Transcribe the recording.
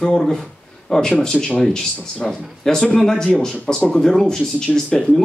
и оргов, а вообще на все человечество сразу. И особенно на девушек, поскольку, вернувшись через 5 минут,